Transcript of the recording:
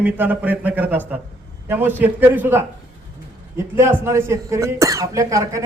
निमित्तानं प्रयत्न करत असतात. त्यामुळे शेतकरी सुद्धा, इथले असणारे शेतकरी आपल्या कारखान्यात.